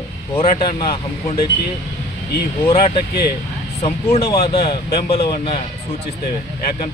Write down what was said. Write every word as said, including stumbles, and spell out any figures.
ಹೋರಾಟವನ್ನು ಹಮ್ಮಿಕೊಂಡೈತಿ. ಈ ಹೋರಾಟಕ್ಕೆ ಸಂಪೂರ್ಣವಾದ ಬೆಂಬಲವನ್ನು ಸೂಚಿಸ್ತೇವೆ. ಯಾಕಂತ.